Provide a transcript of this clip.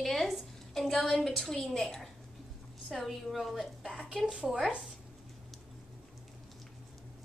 Is and go in between there. So you roll it back and forth.